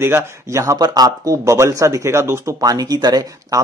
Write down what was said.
देगा। यहां पर आपको बबल सा दिखेगा दोस्तों, पानी की तरह। आप।